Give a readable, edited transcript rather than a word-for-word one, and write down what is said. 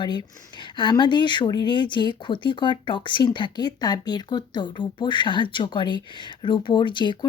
আমাদের শরীরে যে ক্ষতিকর টক্সিন থাকে তা বের করতেও রূপোর সাহায্য করে। রূপোর যে।